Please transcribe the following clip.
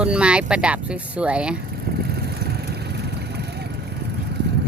ต้นไม้ประดับสวยๆ